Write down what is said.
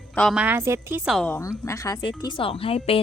ต่อมาเซตที่2นะคะ เซตที่ 2 ให้เป็น